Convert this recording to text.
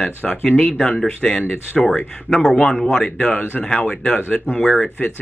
That stock, you need to understand its story. Number one, what it does and how it does it and where it fits.